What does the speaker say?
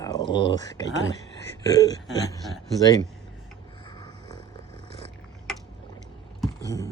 ഓ, കഴിക്കുന്നു. സൈൻ.